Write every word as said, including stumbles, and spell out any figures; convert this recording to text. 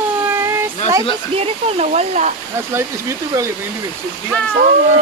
Life is beautiful na wala. As life is beautiful, anyway. Di ang summer.